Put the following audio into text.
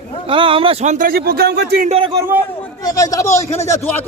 আমরা সন্ত্রাসী প্রোগ্রাম করছি, ইন্ডোরে করবো। যাবো ওইখানে যা দোয়া।